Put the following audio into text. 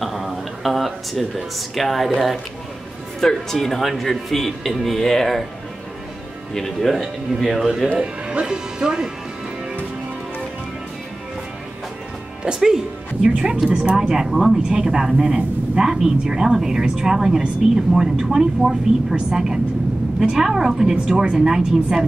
On up to the Skydeck, 1,300 feet in the air. You gonna do it? You gonna be able to do it? Look at Jordan. That's me. Your trip to the Skydeck will only take about a minute. That means your elevator is traveling at a speed of more than 24 feet per second. The tower opened its doors in 1970.